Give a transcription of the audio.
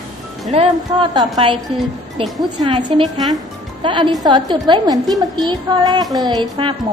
เริ่มข้อต่อไปคือเด็กผู้ชายใช่ไหมคะ ก็เอาดินสอจุดไว้เหมือนที่เมื่อกี้ข้อแรกเลยภาพ